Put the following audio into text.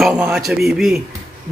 Mga chabibi.